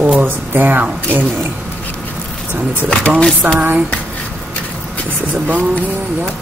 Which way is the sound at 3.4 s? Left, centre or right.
Right.